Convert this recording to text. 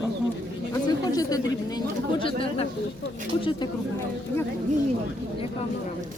А це хочете дрібненьку, хочете таку, хочете крупненьку. Яку? Ні, ні, ні. Яка вам нравится?